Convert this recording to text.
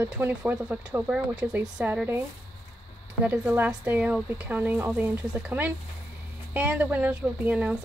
The 24th of October, which is a Saturday. That is the last day I will be counting all the entries that come in, and the winners will be announced.